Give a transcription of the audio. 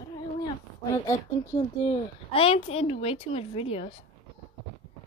I only have like I think you did. I think I did way too much videos.